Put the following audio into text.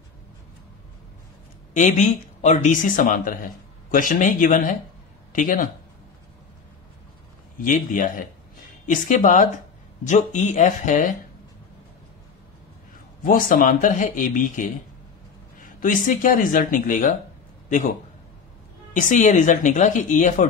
AB और DC समांतर है, क्वेश्चन में ही गिवन है, ठीक है ना, ये दिया है। इसके बाद जो EF है वो समांतर है AB के, तो इससे क्या रिजल्ट निकलेगा? देखो, इससे यह रिजल्ट निकला कि EF और